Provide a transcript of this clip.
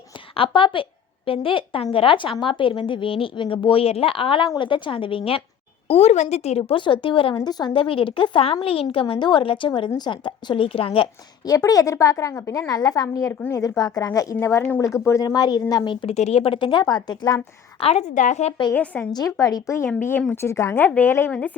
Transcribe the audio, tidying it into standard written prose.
அப்பா பேர் வந்து தங்கராஜ், அம்மா பேர் வந்து வேணி. இவங்க போயரில் ஆலாங்குளத்தை சார்ந்தவங்க. ஊர் வந்து திருப்பூர். சொத்து விவரம் வந்து சொந்த வீடு இருக்குது. ஃபேமிலி இன்கம் வந்து 1 லட்சம் வருதுன்னு சொல்லிக்கிறாங்க. எப்படி எதிர்பார்க்குறாங்க அப்படின்னா நல்ல ஃபேமிலியாக இருக்கணும்னு எதிர்பார்க்குறாங்க. இந்த வரன் உங்களுக்கு பொருந்துற மாதிரி இருந்தால் இப்படி தெரியப்படுத்துங்க, பார்த்துக்கலாம். அடுத்ததாக பெயர் சஞ்சீவ், படிப்பு MBA முடிச்சிருக்காங்க. வேலை வந்து